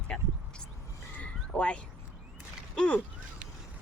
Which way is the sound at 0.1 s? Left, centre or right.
Centre.